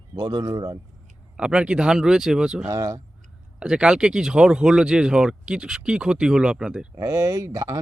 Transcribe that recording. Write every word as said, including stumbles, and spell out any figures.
বদন রান। আপনার কি ধান রয়েছে এবছর? হ্যাঁ। আচ্ছা, কালকে কি ঝড় হলো, যে ঝড়, কি কি ক্ষতি হলো আপনাদের? এই ধান।